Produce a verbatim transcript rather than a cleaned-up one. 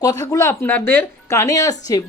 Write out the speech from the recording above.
কথাগুলো আপনাদের কানে আসছে।